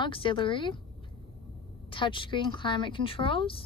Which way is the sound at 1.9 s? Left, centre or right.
Centre.